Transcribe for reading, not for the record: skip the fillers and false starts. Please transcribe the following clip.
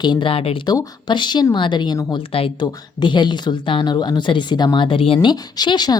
ಕೇಂದ್ರಾಡಳಿತವು Persian ಮಾದರಿಯನ್ನು ಹೋಲ್ತಾ ಇತ್ತು. ದೆಹಲಿ ಸುಲ್ತಾನರು ಅನುಸರಿಸಿದ ಮಾದರಿಯನ್ನೇ ಶೇರ್ಷಾ.